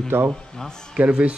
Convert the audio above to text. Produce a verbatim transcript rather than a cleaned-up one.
E tal. Nossa. Quero ver se